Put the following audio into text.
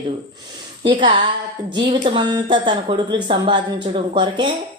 ఇక జీవితం అంతా తన కొడుకులకు సంపాదించడం కొరకే.